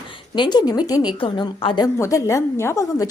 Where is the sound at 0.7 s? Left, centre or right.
Left.